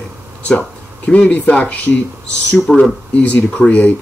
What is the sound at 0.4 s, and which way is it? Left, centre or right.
Speech, left.